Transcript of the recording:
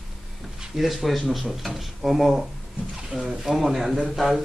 Y después nosotros, Homo neandertal.